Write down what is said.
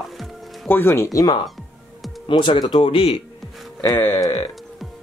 こういうふうに今申し上げた通り、